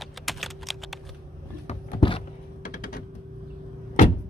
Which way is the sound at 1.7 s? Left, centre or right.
Centre.